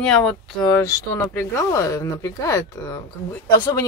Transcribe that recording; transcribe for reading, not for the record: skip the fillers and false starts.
Меня вот что напрягает, как бы особо не